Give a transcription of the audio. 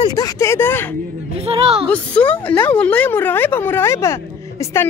لتحت إيه ده؟ في فراغ. بصوا، لا والله مرعبة مرعبة. استني.